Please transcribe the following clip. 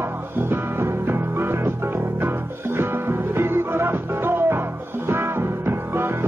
Even up the score.